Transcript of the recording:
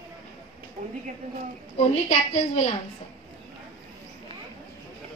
Only captains will answer.